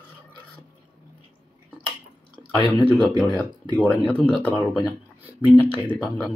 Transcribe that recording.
Ayamnya juga pilet, digorengnya tuh nggak terlalu banyak minyak kayak dipanggang.